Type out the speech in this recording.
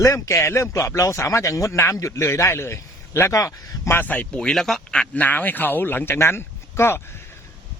เริ่มแก่เริ่มกรอบเราสามารถจะงดน้ำหยุดเลยได้เลย แล้วก็มาใส่ปุ๋ยแล้วก็อัดน้ำให้เขาหลังจากนั้นก็